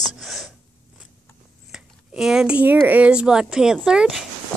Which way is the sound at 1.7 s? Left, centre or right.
Centre.